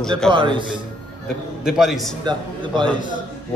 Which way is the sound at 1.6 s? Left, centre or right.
Centre.